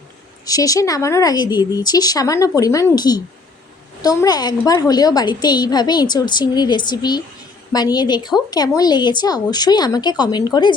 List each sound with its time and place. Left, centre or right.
0.4 s a woman's voice: centre